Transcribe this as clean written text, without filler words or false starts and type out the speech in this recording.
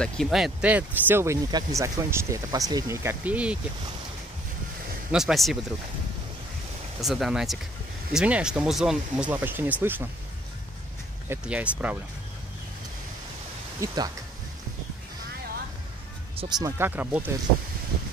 Закину. Это все вы никак не закончите, это последние копейки. Но спасибо, друг, за донатик. Извиняюсь, что музла почти не слышно. Это я исправлю. Итак, собственно, как работает